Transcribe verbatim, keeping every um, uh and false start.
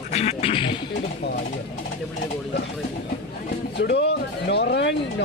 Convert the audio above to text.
Sudu, no run.